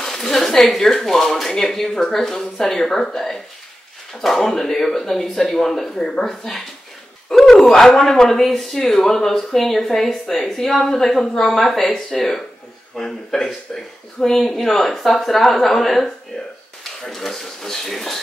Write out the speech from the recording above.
You should have saved your cologne and gave it to you for Christmas instead of your birthday. That's what I wanted to do, but then you said you wanted it for your birthday. Ooh, I wanted one of these too. One of those clean your face things. So you obviously like something wrong with my face too. Clean your face thing. Clean, you know, like sucks it out. Is that what it is? Yes. I think this is the shoes.